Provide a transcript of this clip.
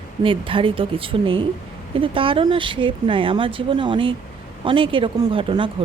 নির্ধারিত কিছু নেই, কিন্তু তারও না শেপ নাই। আমার জীবনে অনেক অনেক এরকম ঘটনা।